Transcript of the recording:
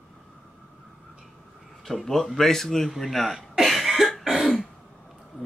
So basically, we're not.